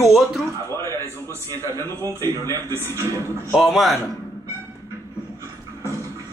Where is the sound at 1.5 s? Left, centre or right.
Left.